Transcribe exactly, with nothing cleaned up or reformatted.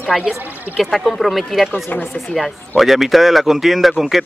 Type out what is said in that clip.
Calles y que está comprometida con sus necesidades. Oye, a mitad de la contienda, ¿con qué